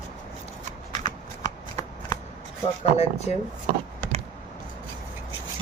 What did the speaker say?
For collective.